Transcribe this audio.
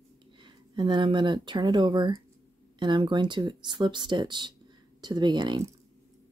And then I'm going to turn it over and I'm going to slip stitch to the beginning.